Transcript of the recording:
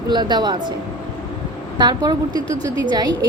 দেওয়া আছে। তার পরবর্তীতে যদি যাই, এই